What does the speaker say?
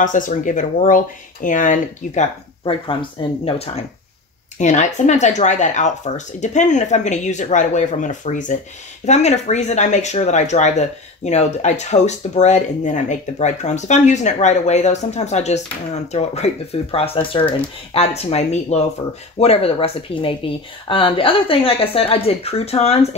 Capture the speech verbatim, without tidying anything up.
Processor and give it a whirl, and you've got breadcrumbs in no time. And I sometimes I dry that out first, depending if I'm gonna use it right away or if I'm gonna freeze it. If I'm gonna freeze it, I make sure that I dry the, you know, I toast the bread and then I make the breadcrumbs. If I'm using it right away though, sometimes I just um, throw it right in the food processor and add it to my meatloaf or whatever the recipe may be. Um, the other thing, like I said, I did croutons.